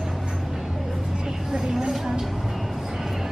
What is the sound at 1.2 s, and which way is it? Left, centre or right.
Vehicle, centre.